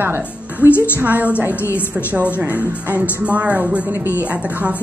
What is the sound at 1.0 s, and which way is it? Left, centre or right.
Speech, right.